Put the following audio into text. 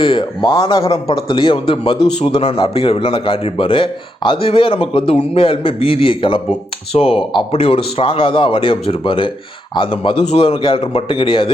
மாநகரம் படத்துலேயே வந்து மதுசூதனன் அப்படிங்கிற வில்லனை காட்டியிருப்பார். அதுவே நமக்கு வந்து உண்மையாலுமே பீதியை கிளப்பும். ஸோ அப்படி ஒரு ஸ்ட்ராங்காக தான் வடிவமைச்சிருப்பார். அந்த மதுசூதனன் கேரக்டர் மட்டும் கிடையாது.